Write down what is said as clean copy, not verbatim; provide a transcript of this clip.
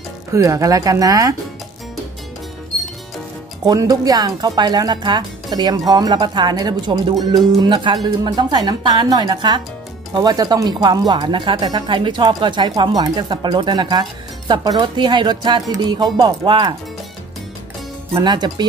เผื่อกันแล้วกันนะ คนทุกอย่างเข้าไปแล้วนะคะ เตรียมพร้อมรับประทานให้ท่านผู้ชมดูลืมนะคะ ลืมมันต้องใส่น้ำตาลหน่อยนะคะ เพราะว่าจะต้องมีความหวานนะคะ แต่ถ้าใครไม่ชอบก็ใช้ความหวานจากสับปะรดนะคะ สับปะรดที่ให้รสชาติที่ดีเขาบอกว่า มันน่าจะเปรี้ยว